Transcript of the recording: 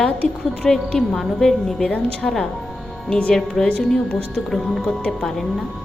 ক্ষুদ্র একটি মানবের নিবেদন ছাড়া নিজের প্রয়োজনীয় বস্তু গ্রহণ করতে পারেন না।